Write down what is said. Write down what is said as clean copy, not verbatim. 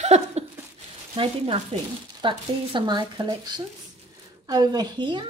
Maybe nothing, but these are my collections. Over here,